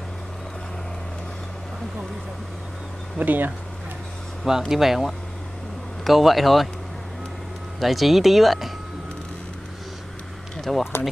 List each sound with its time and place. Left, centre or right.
3.2 s speech: right
4.5 s speech: centre
7.8 s speech: centre
10.7 s speech: centre